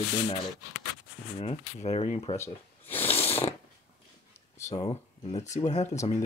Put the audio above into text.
Been at it. Very impressive. So let's see what happens. I mean,